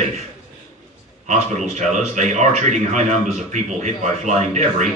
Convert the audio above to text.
Hospitals tell us they are treating high numbers of people hit by flying debris.